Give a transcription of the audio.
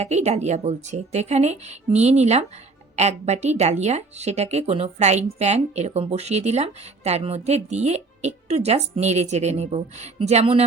Dahlia বলছে। তো এখানে নিয়ে নিলাম এক বাটি ডালিয়া, সেটাকে কোনো ফ্রাইং প্যান এরকম বসিয়ে দিলাম, তার মধ্যে দিয়ে একটু জাস্ট নেড়ে চেড়ে নেব। যেমন।